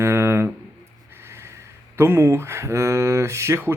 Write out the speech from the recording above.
Тому ще хочу.